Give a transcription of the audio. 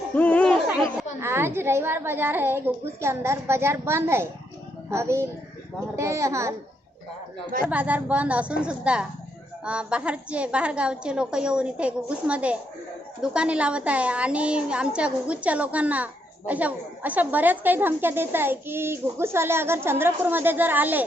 आज रविवार बाजार है, घुग्घुस के अंदर बाजार बंद है अभी. इथे हाँ, बाजार बंद असून सुद्धा बाहेरचे, बाहेर गावचे लोक येऊन इथे घुग्घुसमध्ये दुकाने लावत आहे आणि आमच्या घुग्घुसच्या लोकांना अशा अशा बऱ्याच काही धमक्या देत आहे की घुग्घुसवाले अगर चंद्रपूरमध्ये जर आले.